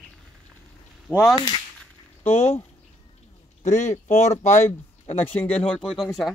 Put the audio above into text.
1, 2, 3, 4, 5. Nag-single hole po itong isa.